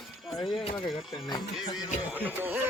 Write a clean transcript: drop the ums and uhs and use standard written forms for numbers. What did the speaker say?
એમાં કઈ ઘટે નહીં.